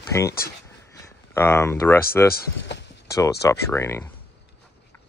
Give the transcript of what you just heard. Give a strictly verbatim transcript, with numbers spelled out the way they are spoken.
Paint um, the rest of this till it stops raining.